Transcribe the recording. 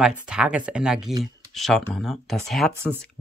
Als Tagesenergie, schaut mal, ne? Das Herzens.